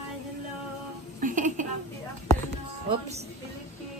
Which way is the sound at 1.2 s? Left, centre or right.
Right.